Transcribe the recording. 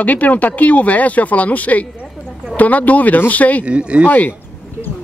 Alguém perguntar que uva é essa, eu ia falar, não sei. Tô na dúvida, não sei. Aí.